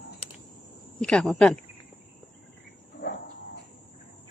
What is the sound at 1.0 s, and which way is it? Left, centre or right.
Speech, centre.